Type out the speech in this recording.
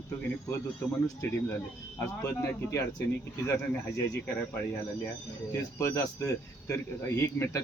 तो की नाही, पद होतं म्हणून स्टेडियम झालं. आज पद नाही, किती अडचणी, किती जणांनी हाजी हाजी करायला पाळी आलेल्या. तेच पद असतं तर एक मिनिटात.